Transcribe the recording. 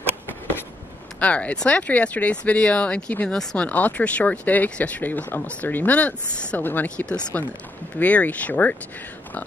All right, so after yesterday's video, I'm keeping this one ultra short today because yesterday was almost 30 minutes, so we want to keep this one very short.